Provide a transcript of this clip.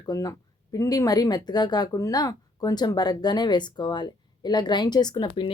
పిండి మరీ మెత్తగా కాకుండా కొంచెం బరగ్గానే వేసుకోవాలి. ఇలా గ్రైండ్ చేసుకున్న పిండి.